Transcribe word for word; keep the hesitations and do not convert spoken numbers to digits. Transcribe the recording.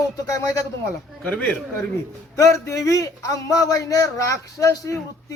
होतं काय माहिती आहे का तुम्हाला? करवीर. करवीर. तर देवी अंबाबाईने राक्षसी वृत्ती.